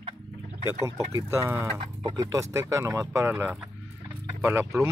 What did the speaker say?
Ya con poquito azteca nomás para la pluma.